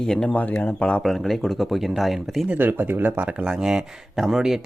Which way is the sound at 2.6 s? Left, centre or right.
Right.